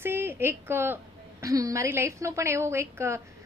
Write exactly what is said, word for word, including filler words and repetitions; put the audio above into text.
એક અ, મારી લાઈફનો પણ એવો એક.